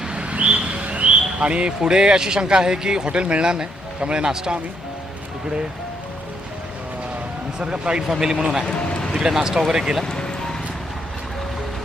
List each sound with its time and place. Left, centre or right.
0.0 s bird: right
1.8 s a man's voice: right
3.1 s a man's voice: right
7.6 s speech: right
8.2 s speech: centre
8.6 s a man's voice: left
9.3 s speech: centre
10.0 s music: left